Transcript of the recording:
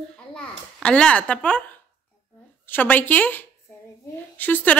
আল্লাহ। তারপর সবাইকে সুস্থ।